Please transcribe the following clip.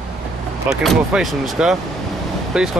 If I get more information on this car, please.